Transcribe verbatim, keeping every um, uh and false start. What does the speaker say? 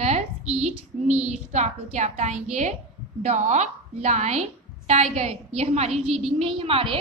Eat meat. तो आप लोग क्या बताएंगे? Dog, lion, tiger. ये हमारी रीडिंग में ही हमारे।